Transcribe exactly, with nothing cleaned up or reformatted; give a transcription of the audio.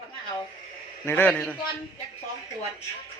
มาเอา นี่เด้อนี่เด้อ ก้อนจักสองขวด